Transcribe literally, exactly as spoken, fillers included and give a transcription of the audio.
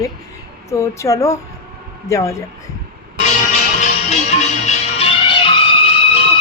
তো চলো যাওয়া যাক।